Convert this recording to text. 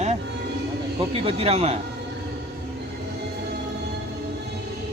கொக்கி கொத்திராம.